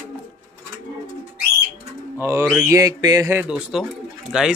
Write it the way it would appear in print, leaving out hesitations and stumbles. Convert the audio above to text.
और ये एक पेड़ है दोस्तों गाइस।